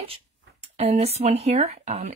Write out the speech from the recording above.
And this one here